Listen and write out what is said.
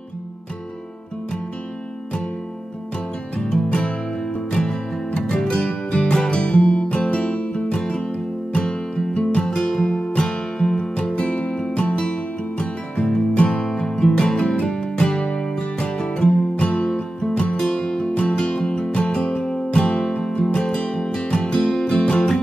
(no speech)